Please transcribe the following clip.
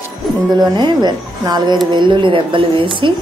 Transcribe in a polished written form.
ఇందులోనే 4-5 వెల్లుల్లి రెబ్బలు వేసి.